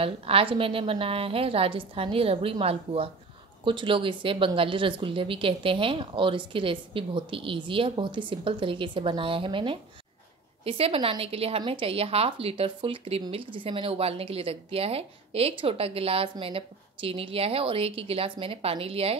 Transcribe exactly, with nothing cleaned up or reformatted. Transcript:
आज मैंने बनाया है राजस्थानी रबड़ी मालपुआ। कुछ लोग इसे बंगाली रसगुल्ले भी कहते हैं और इसकी रेसिपी बहुत ही इजी है, बहुत ही सिंपल तरीके से बनाया है मैंने। इसे बनाने के लिए हमें चाहिए half litre full cream milk, जिसे मैंने उबालने के लिए रख दिया है। एक छोटा गिलास मैंने चीनी लिया है और एक ही गिलास मैंने पानी लिया है।